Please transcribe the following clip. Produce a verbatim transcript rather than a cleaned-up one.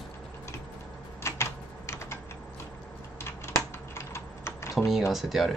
トミーガン捨ててある。